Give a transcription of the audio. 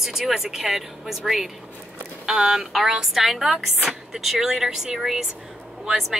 To do as a kid was read. R.L. Stine books, the Cheerleader series was my